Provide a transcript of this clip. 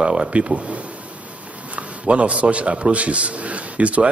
Our people. One of such approaches is to